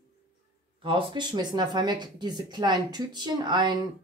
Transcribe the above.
Rausgeschmissen. Da fallen mir diese kleinen Tütchen ein.